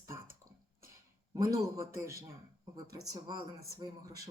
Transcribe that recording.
Достатку. Минулого тижня ви працювали над своїми грошовими.